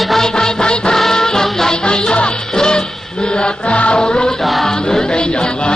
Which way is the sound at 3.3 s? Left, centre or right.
Left.